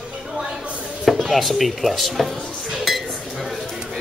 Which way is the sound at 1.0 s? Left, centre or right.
Centre.